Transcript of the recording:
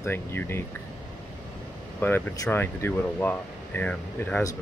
Unique, but I've been trying to do it a lot, and it has been.